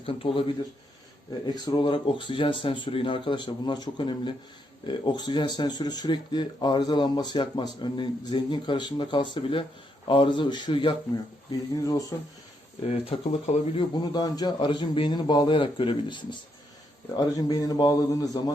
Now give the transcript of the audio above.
Sıkıntı olabilir. Ekstra olarak oksijen sensörü yine arkadaşlar, bunlar çok önemli. Oksijen sensörü sürekli arıza lambası yakmaz. Örneğin zengin karışımda kalsa bile arıza ışığı yakmıyor. Bilginiz olsun. Takılı kalabiliyor. Bunu da ancak aracın beynini bağlayarak görebilirsiniz. Aracın beynini bağladığınız zaman